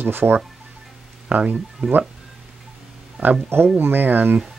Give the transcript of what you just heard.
Before. I mean, what? Oh man.